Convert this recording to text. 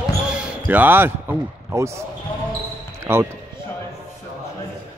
Ja, oh, aus. Out.